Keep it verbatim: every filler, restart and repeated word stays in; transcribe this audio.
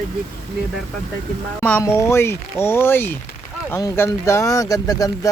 Leader pantay ti Mamoy. Oy. Ang ganda, ganda, ganda.